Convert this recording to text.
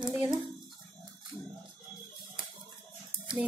ఉంది కదా.